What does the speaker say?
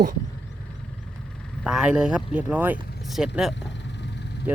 ตายเลยครับเรียบร้อย เสร็จแล้ว